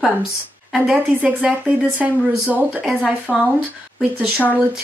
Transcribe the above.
pumps. And that is exactly the same result as I found with the Charlotte.